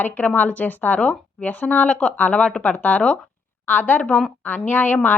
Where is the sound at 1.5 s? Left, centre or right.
Left.